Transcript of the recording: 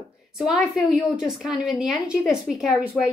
So I feel you're just kind of in the energy this week, Aries, where